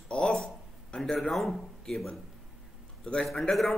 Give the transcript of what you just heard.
Of underground cable. तो guys, underground